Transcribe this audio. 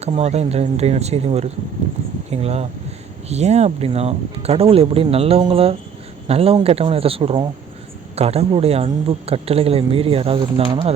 தான் இந்த இன்றைய நற்செய்தி வருது. ஓகேங்களா? ஏன் அப்படின்னா, கடவுள் எப்படி நல்லவங்க கெட்டவங்க எதை சொல்கிறோம்? கடவுளுடைய அன்பு கட்டளைகளை மீறி யாராவது இருந்தாங்கன்னா.